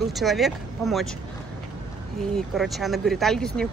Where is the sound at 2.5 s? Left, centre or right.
Centre.